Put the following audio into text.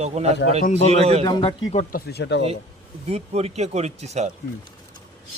তখন একবারে আচ্ছা, এখন বলো এটা যে আমরা কি করতেছি সেটা বলো। দুধ পরীক্ষা করছি স্যার।